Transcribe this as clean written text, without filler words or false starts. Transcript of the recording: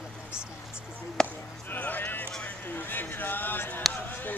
Stats because they were down for 3 or 4 days.